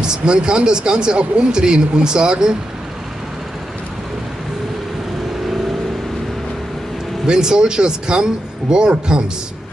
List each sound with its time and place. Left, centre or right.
0.0 s speech: right
7.2 s speech: centre